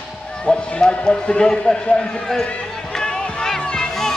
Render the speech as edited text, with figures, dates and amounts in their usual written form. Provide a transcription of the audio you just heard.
Watch the light, watch the gate, that change a bit.